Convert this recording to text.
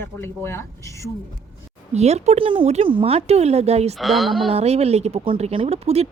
എയർപോർട്ടിലേക്ക് പോവുകയാണ്. ഷൂ എയർപോർട്ടിനൊന്നും ഒരു മാറ്റവും ഇല്ല ഗൈസ്. ഇതാ നമ്മൾ അറൈവലിലേക്ക് പോയിക്കൊണ്ടിരിക്കുകയാണ്. ഇവിടെ പുതിയ